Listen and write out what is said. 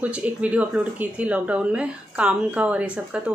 कुछ एक video upload की थी लॉकडाउन में काम का और ये सब का, तो।